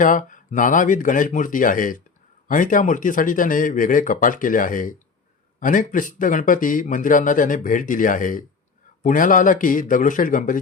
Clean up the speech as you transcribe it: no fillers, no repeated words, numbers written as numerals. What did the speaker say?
नानाविध गणेश मूर्ती आहेत आणि त्या मूर्तीसाठी त्याने वेगळे कपाट केले आहे. अनेक प्रसिद्ध गणपती मंदिरांना त्याने भेट दिली आहे. पुण्याला आला की दगडूशेठ गणपती.